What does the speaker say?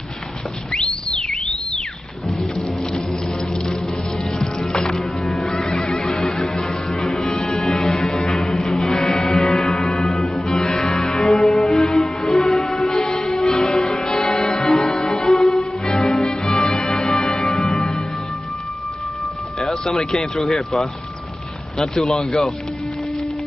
Yeah, somebody came through here, Pa. Not too long ago.